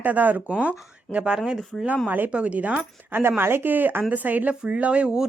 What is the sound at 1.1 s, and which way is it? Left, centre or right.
Speech, right.